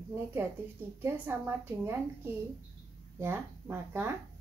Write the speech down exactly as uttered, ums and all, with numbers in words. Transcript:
Negatif tiga sama dengan Q ya, maka